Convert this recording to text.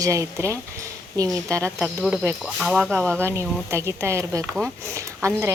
ಇದ್ದರೆ ನೀವು ಈ ಥರ ತೆಗ್ದುಬಿಡ್ಬೇಕು. ಆವಾಗವಾಗ ನೀವು ತೆಗಿತಾ ಇರಬೇಕು. ಅಂದರೆ.